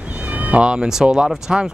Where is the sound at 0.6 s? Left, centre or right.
Right.